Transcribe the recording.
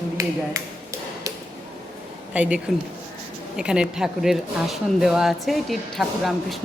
জড়িয়ে যায়। তাই দেখুন এখানে ঠাকুরের আসন দেওয়া আছে। এটি ঠাকুর রামকৃষ্ণ।